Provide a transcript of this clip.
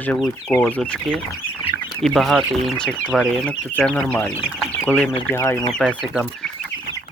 Живуть козочки і багато інших тваринок, то це нормально. Коли ми вдягаємо песикам.